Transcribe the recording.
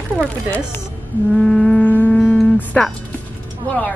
I can work with this. Stop. What are